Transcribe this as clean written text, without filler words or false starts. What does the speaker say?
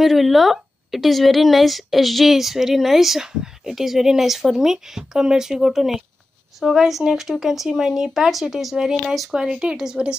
Willow. It is very nice. SG is very nice. It is very nice for me. Come, let's we go to next. So guys, next you can see my knee pads. It is very nice quality. It is very